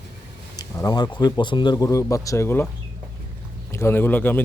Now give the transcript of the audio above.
আর আমার খুবই পছন্দের গরু বাচ্চা এগুলো, কারণ এগুলোকে আমি।